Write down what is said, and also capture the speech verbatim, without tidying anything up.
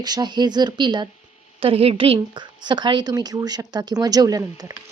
हे जर पिलात तर हे ड्रिंक सकाळी तुम्ही घेऊ शकता किंवा जेवल्यानंतर.